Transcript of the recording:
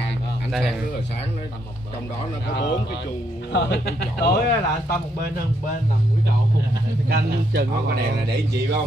Ánh sáng rất là sáng đó. Trong đó nó có bốn cái chu. Tối là anh Tâm một bên, hơn một bên nằm mũi cậu canh chừng. Không có đèn là để gì không?